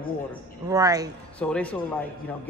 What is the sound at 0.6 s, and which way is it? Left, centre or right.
Speech, centre.